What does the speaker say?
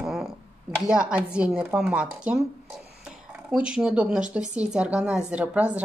для отдельной помадки. Очень удобно, что все эти органайзеры прозрачные.